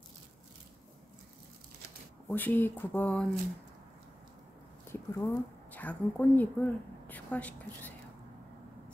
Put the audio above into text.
59번 팁으로 작은 꽃잎을 추가시켜 주세요.